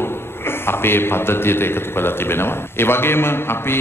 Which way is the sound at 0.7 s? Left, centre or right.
Left.